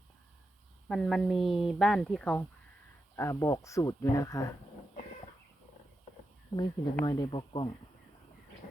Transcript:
มันมีบ้านที่เขา บอกสูตรอยู่นะคะ ไม่ขึ้นจากหน่อยได้บอกกล้อง